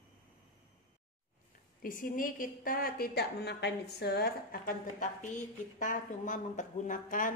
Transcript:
Di sini kita tidak memakai mixer, akan tetapi kita cuma mempergunakan